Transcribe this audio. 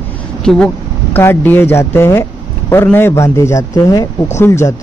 कि वो काट दिए जाते हैं और नए बांधे जाते हैं, वो खुल जाते।